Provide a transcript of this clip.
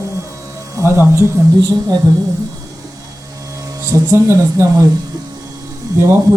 आज आमची कंडिशन काय झाली? सत्संग नसल्यामुळे देवापुढे.